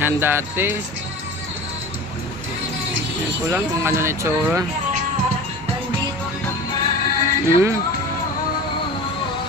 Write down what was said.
Yan dati. Yan ko lang kung ano na itsura.